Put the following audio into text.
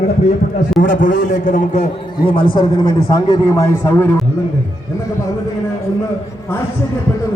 പ്രിയപ്പെട്ട ഇവിടെ പുഴയിലേക്ക് നമുക്ക് ഈ മത്സരത്തിന് വേണ്ടി സാങ്കേതികമായ സൗകര്യം എന്നൊക്കെ പറഞ്ഞിട്ട് ഇങ്ങനെ ഒന്ന് ആശ്ചര്യപ്പെട്ടു.